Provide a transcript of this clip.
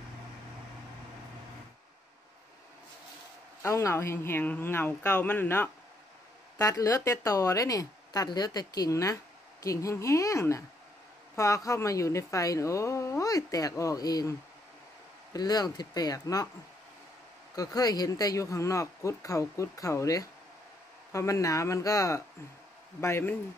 เอาเหง้าแห้งๆ เหง้าเก่ามันน่ะเนาะ ตัดเหลือแต่ตอเด้นี่ ตัดเหลือแต่กิ่งนะ กิ่งแห้งๆ น่ะ พอเข้ามาอยู่ในไฟ โอ้ย แตกออกเอง เป็นเรื่องที่แปลกเนาะ ก็เคยเห็นแต่อยู่ข้างนอก กุดเข้ากุดเข้าเด้ พอมันหนาวมันก็ ใบมัน